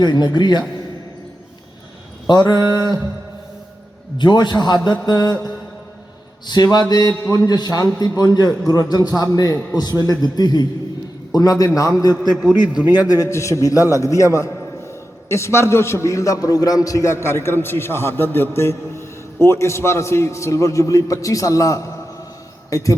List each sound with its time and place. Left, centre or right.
0.0 s a man's voice: left
2.2 s a man's voice: left
4.2 s a man's voice: left
6.5 s a man's voice: left
12.5 s a man's voice: right
13.1 s a man's voice: left